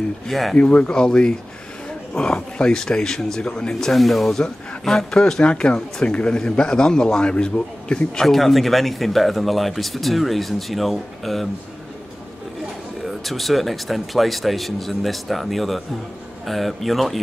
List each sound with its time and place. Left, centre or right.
0.3 s speech: centre
0.6 s a man's voice: left
3.9 s a man's voice: centre
8.3 s speech: centre
13.0 s speech: centre